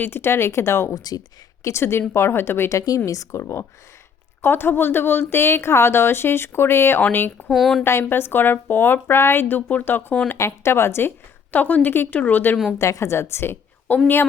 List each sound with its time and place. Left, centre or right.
0.0 s a woman's voice: left
0.9 s speech: left
1.6 s a woman's voice: left
2.6 s a woman's voice: left
4.4 s a woman's voice: left
7.5 s a woman's voice: centre
7.9 s a woman's voice: left
10.3 s a woman's voice: left
11.5 s a woman's voice: left
12.8 s a woman's voice: left